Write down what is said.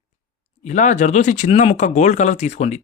ఇలా జర్దోసి చిన్న ముక్క గోల్డ్ కలర్ తీసుకోండి.